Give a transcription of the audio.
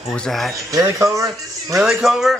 What was that? Really, Kouvr? Really, Kouvr?